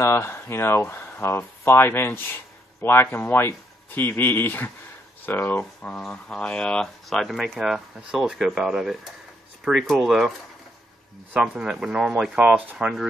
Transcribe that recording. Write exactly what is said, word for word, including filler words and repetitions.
Uh, you know, a five inch black and white T V. So uh, I uh, decided to make a oscilloscope out of it. It's pretty cool though. Something that would normally cost hundreds.